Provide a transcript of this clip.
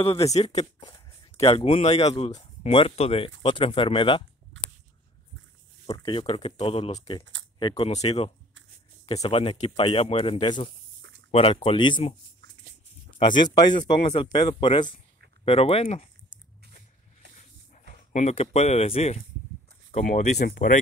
Puedo decir que alguno haya muerto de otra enfermedad, porque yo creo que todos los que he conocido que se van de aquí para allá mueren de eso, por alcoholismo. Así es, países, pónganse al pedo por eso. Pero bueno, uno que puede decir, como dicen por ahí.